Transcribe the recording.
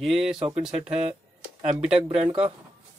ये socket set है एम्बीटेक brand का।